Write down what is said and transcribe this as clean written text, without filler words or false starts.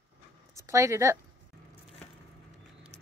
Let's plate it up.